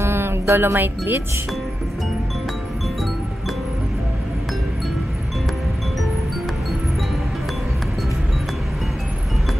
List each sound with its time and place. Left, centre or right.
0.0 s music: right